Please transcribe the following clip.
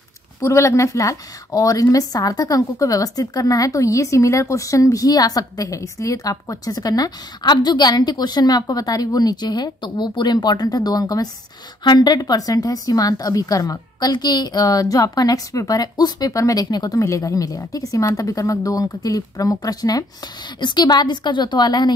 पूर्व लगना है फिलहाल, और इनमें सार्थक अंकों को व्यवस्थित करना है, तो ये सिमिलर क्वेश्चन भी आ सकते हैं, इसलिए आपको अच्छे से करना है। अब जो गारंटी क्वेश्चन मैं आपको बता रही हूँ वो नीचे है, तो वो पूरे इंपॉर्टेंट है, 2 अंक में 100% है। सीमांत अभिकर्मक कल के जो आपका नेक्स्ट पेपर है उस पेपर में देखने को तो मिलेगा ही मिलेगा, ठीक है। सीमांत अभिकर्मक 2 अंक के लिए प्रमुख प्रश्न है। इसके बाद इसका जो वाला है ना।